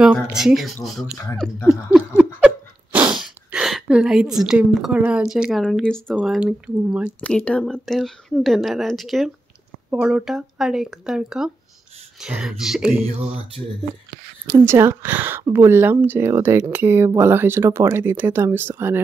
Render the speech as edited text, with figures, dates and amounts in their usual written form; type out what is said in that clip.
ভাবছি লাইটস ডিম করা আছে, কারণ কি সোহান একটু ঘুমাচ্ছে। এটা আমাদের ডিনার আজকে, পরোটা আর এক তড়কা। যা বললাম যে ওদেরকে বলা হয়েছিল পরে দিতে, তো আমি সোহানের।